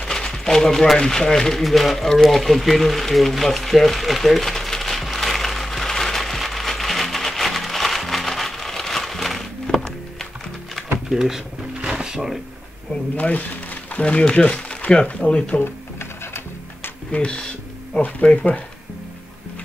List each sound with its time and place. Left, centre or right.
0.0 s a sound: centre
11.1 s drawer open or close: centre
13.1 s speech: left
15.6 s music: left
17.1 s a sound: centre
18.0 s speech: left